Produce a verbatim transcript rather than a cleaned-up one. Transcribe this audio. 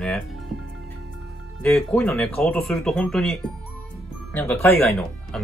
ね。で、こういうのね、買おうとすると本当に、なんか海外の、あの、